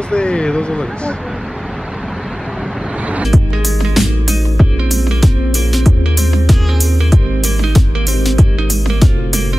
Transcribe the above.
De $2.